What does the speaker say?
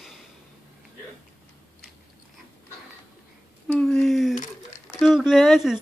Cool glasses.